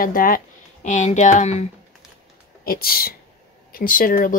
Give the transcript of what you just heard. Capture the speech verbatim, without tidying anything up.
That, and um, it's considerably.